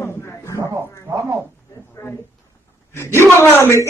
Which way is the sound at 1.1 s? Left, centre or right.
Right.